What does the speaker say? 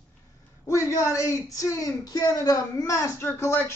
We've got a Team Canada Master Collection.